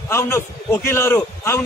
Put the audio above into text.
आउनुहोस् वकिलहरू आउनु।